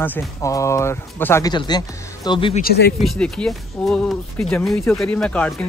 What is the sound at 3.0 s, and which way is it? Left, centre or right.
Speech, centre.